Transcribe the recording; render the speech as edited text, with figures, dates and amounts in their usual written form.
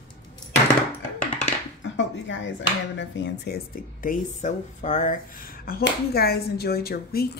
I hope you guys are having a fantastic day so far. I hope you guys enjoyed your weekend.